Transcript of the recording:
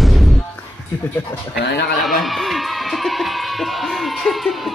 Wala na kalaban.